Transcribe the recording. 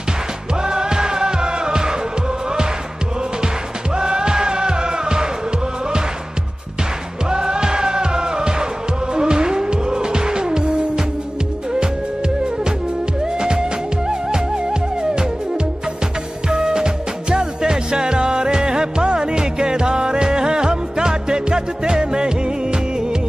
जलते शरारे हैं, पानी के धारे हैं, हम काटे कटते नहीं।